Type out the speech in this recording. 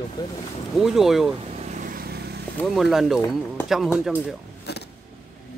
Úi rồi ôi. Mỗi một lần đổ hơn trăm triệu.